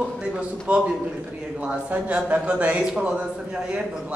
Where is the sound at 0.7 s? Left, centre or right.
Right.